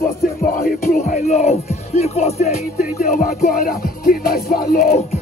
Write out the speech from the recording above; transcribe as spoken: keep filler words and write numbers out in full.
Você morre pro High-Low. E você entendeu agora que nós falou.